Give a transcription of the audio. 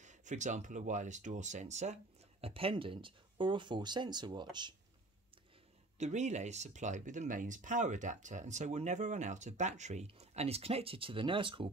For example, a wireless door sensor, a pendant, or a full sensor watch. The relay is supplied with a mains power adapter and so will never run out of battery, and is connected to the nurse call.